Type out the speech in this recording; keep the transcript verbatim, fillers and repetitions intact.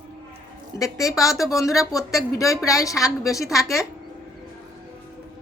দেখতেই পাও তো বন্ধুরা, প্রত্যেক ভিডিওয় প্রায় শাক বেশি থাকে।